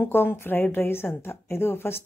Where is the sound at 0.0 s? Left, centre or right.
Left.